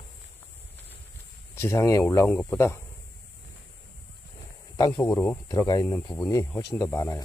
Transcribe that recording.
지상에 올라온 것보다 땅속으로 들어가 있는 부분이 훨씬 더 많아요.